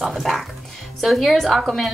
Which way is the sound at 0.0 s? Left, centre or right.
Centre.